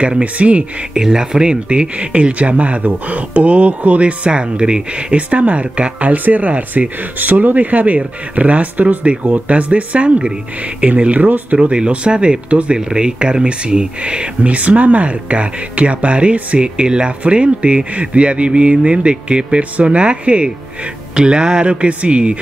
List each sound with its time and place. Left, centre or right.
0.2 s speech: right
0.9 s speech: right
4.3 s speech: right
6.0 s speech: right
11.1 s speech: right
11.5 s speech: right
14.4 s speech: right
21.1 s speech: right
21.8 s speech: right